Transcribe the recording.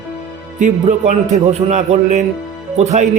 তীব্র কণ্ঠে ঘোষণা করলেন, কোথায়?